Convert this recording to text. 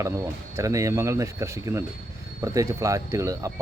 കടന്നു പോകണം. ചില നിയമങ്ങൾ നിഷ്കർഷിക്കുന്നുണ്ട്. പ്രത്യേകിച്ച് ഫ്ലാറ്റുകൾ,